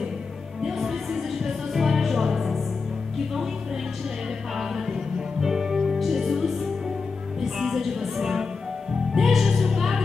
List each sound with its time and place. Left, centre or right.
0.7 s music: centre
4.6 s music: centre